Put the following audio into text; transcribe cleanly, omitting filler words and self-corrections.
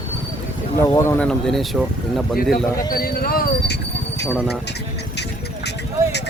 ಇಲ್ಲ, ಹೋಗವನೆ ನಮ್ಮ ದಿನೇಶು, ಇನ್ನೂ ಬಂದಿಲ್ಲ, ನೋಡೋಣ.